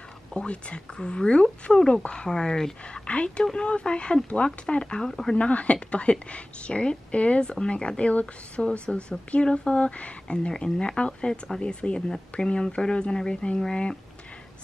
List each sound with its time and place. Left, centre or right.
0.4 s speech: left
2.8 s speech: left; by 5.3 s centre
5.3 s a woman's voice: left
10.2 s speech: left